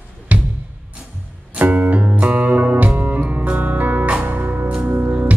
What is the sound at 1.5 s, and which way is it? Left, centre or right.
Music, right.